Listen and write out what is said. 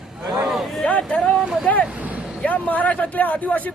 या ठरावामध्ये या महाराष्ट्रातल्या आदिवासी.